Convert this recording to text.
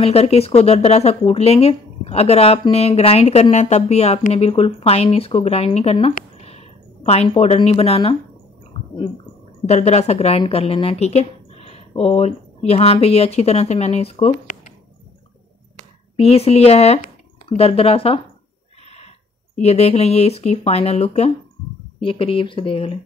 करके इसको दरदरा सा कूट लेंगे। अगर आपने ग्राइंड करना है तब भी आपने बिल्कुल फाइन इसको ग्राइंड नहीं करना, फाइन पाउडर नहीं बनाना, दरदरा सा ग्राइंड कर लेना है, ठीक है। और यहाँ पे ये अच्छी तरह से मैंने इसको पीस लिया है दरदरा सा। ये देख लें, ये इसकी फाइनल लुक है, ये करीब से देख लें।